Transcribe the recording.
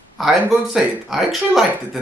I am going to say it, I actually liked it.